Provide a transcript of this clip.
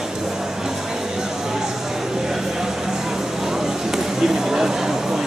Even if he does.